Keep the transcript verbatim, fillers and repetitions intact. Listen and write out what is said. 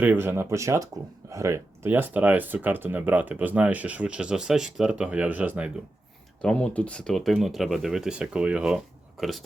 Три вже на початку гри, то я стараюсь цю карту не брати, бо знаю, що швидше за все четвертого я вже знайду. Тому тут ситуативно треба дивитися, коли його використовувати.